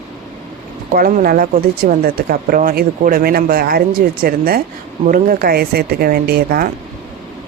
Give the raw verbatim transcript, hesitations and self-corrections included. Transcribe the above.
குழம்பு நல்லா கொதித்து வந்ததுக்கப்புறம் இது கூடவே நம்ம அரிஞ்சு வச்சுருந்த முருங்கைக்காயை சேர்த்துக்க வேண்டியதான்.